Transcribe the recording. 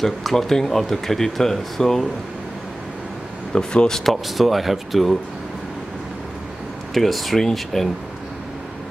The clotting of the catheter, so the flow stops, so I have to take a syringe and